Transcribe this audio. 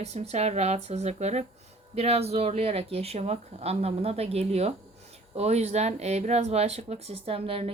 Mevsimsel rahatsızlıkları biraz zorlayarak yaşamak anlamına da geliyor. O yüzden biraz bağışıklık sistemlerini